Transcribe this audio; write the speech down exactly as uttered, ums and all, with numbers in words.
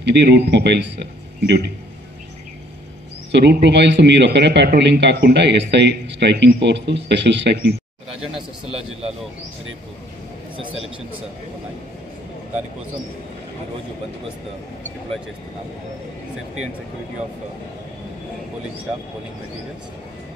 ఇది route mobiles duty. So route mobiles మీరు ఒకరే పెట్రోలింగ్ కాకుండా S I, striking force, special striking. Rajanna Sircilla జిల్లాలో రేపు సెస్ ఎలక్షన్స్ ఉన్నాయి. దానికోసం ఈరోజు బందోబస్తు డిప్లాయ్ చేస్తున్నాము. Safety and security of polling staff, polling materials.